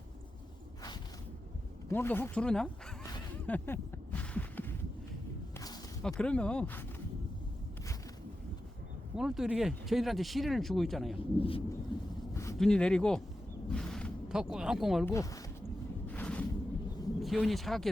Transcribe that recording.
오늘도 훅 들어오냐? 아, 그러면 오늘 또 이렇게 저희들한테 시련을 주고 있잖아요. 눈이 내리고 더 꽁꽁 얼고 기온이 차갑게.